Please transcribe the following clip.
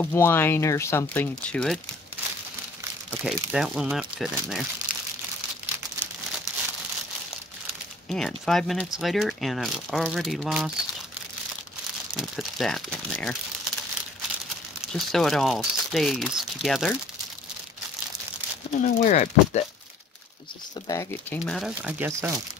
Wine or something to it. Okay, that will not fit in there. And 5 minutes later, and I've already lost. I'm going to put that in there. Just so it all stays together. I don't know where I put that. Is this the bag it came out of? I guess so.